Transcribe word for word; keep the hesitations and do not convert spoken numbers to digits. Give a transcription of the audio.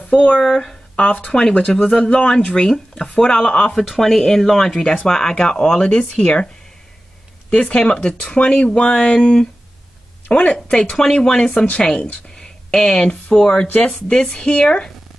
Four off twenty, which was a laundry, a four dollar off of twenty in laundry. That's why I got all of this here. This came up to twenty-one, I wanna say twenty-one and some change. And for just this here,